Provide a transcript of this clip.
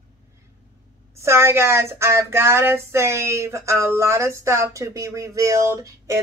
Sorry guys, I've got to save a lot of stuff to be revealed in